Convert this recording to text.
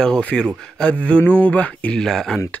Yaghfiru adh-dhunuba illa ant.